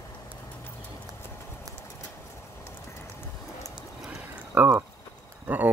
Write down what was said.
Uh-oh.